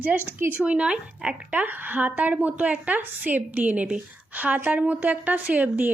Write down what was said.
Just কিছুই নয়, একটা হাতার মতো একটা শেপ দিয়ে নেবে, হাতার মতো একটা শেপ দিয়ে।